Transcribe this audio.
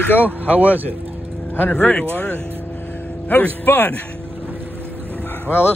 Go. How was it? 100 feet of water? That was fun. Well, this